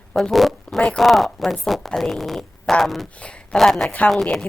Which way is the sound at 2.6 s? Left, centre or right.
Centre.